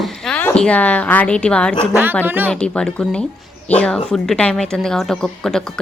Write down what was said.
ఇక ఆడేటివి ఆడుతున్నాయి, పడుకునేటివి పడుకున్నాయి. ఇక food time అవుతుంది కాబట్టి ఒక్కొక్కటి ఒక్కొక్కటి.